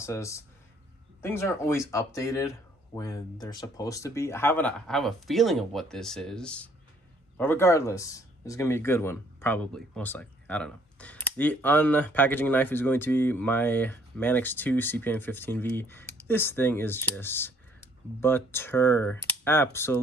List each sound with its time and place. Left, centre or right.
0.0 s speech: centre